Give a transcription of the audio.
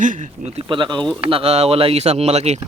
Muntik pa nakawala yung isang malaki.